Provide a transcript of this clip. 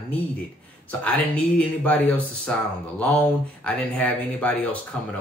Needed. So I didn't need anybody else to sign on the loan. I didn't have anybody else coming.